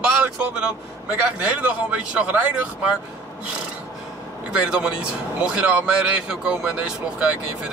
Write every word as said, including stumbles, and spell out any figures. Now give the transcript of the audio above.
Baal ik van en dan ben ik eigenlijk de hele dag al een beetje chagrijnig, maar ik weet het allemaal niet. Mocht je nou uit mijn regio komen en deze vlog kijken en je vindt